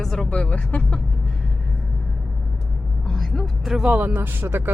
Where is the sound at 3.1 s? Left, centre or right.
Centre.